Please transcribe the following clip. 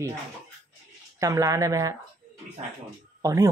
จำร้านได้ไหมฮะ วิชาชน อ๋อนี่